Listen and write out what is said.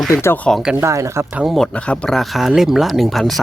เป็นเจ้าของกันได้นะครับ ทั้งหมดนะครับ ราคาเล่มละ